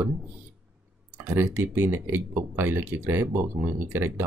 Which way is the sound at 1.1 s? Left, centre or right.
Right.